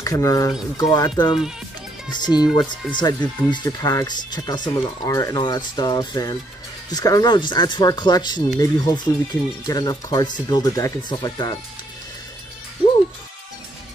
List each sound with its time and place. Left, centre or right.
0.0 s speech: centre